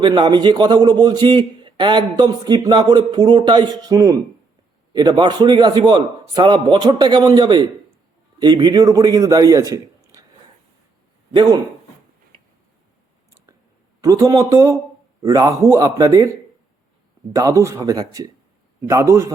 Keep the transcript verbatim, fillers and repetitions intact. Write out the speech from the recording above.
না, আমি যে কথাগুলো বলছি একদম স্কিপ না করে পুরোটাই শুনুন। এটা বাৎসরিক রাশিফল, সারা বছরটা কেমন যাবে এই ভিডিওর উপরে কিন্তু দাঁড়িয়ে আছে। দেখুন, প্রথমত রাহু আপনাদের দ্বাদশভাবে থাকছে, দ্বাদশ।